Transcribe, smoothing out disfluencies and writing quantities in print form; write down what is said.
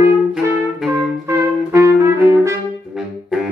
(no speech)